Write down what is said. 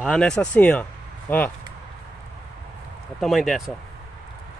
Ah, nessa assim, ó. Ó. Olha o tamanho dessa, ó.